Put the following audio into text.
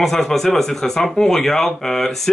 Comment ça va se passer? Bah, c'est très simple, on regarde, si